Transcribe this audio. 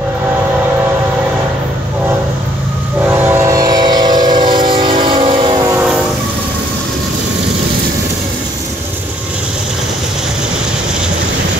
(no speech)